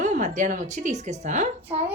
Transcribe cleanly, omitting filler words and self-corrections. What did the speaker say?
మధ్యాహ్నం వచ్చి తీసుకొస్తా. సరే.